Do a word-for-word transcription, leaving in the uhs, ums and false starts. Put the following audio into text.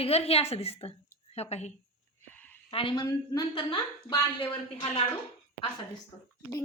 घर हे असं दिसतं हो काही. आणि मग नंतर ना बांधल्यावरती हा लाडू असा दिसतो.